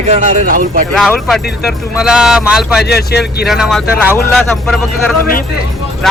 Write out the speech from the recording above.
करणारे राहुल पाटील. राहुल पाटील. तर तुम्हाला माल पाहिजे असेल, किराणा माल, तर राहुलला संपर्क करा तुम्ही.